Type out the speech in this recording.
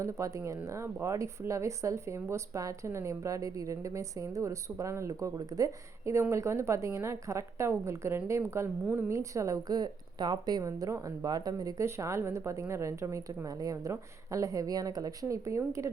வந்து பார்த்தீங்கன்னா பாடி ஃபுல்லாகவே self emboss pattern and embroidery ரெண்டுமே சேர்ந்து ஒரு சூப்பரான லுக்கை கொடுக்குது. இது உங்களுக்கு வந்து பார்த்தீங்கன்னா கரெக்டாக உங்களுக்கு 2.75 3 மீட்டர் அளவுக்கு டாப்பே வந்துடும். அண்ட் பாட்டம் இருக்குது. ஷால் வந்து பார்த்தீங்கன்னா 2.5 மீட்டருக்கு மேலேயே வந்துடும். நல்ல ஹெவியான கலெக்ஷன். இப்போ இவங்ககிட்ட.